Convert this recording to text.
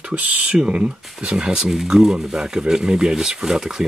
To assume this one has some goo on the back of it. Maybe I just forgot to clean